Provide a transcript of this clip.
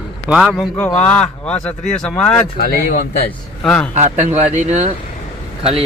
વાહ બંકો, વાહ વાહ, ક્ષત્રિય સમાજ. ખાલી મમતાજ. હા. આતંકવાદીને ખાલી.